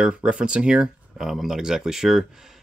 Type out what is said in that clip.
Referencing here. I'm not exactly sure.